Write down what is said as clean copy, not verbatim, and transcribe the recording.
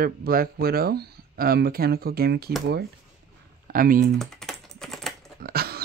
BlackWidow mechanical gaming keyboard. I mean,